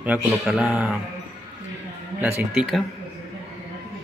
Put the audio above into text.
Voy a colocar la cintica.